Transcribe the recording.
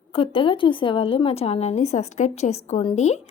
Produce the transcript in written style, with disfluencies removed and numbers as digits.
కొత్తగా చూసేవాళ్ళు మా ఛానల్ని సబ్స్క్రైబ్ చేసుకోండి.